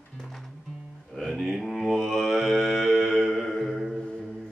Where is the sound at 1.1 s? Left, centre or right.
Centre.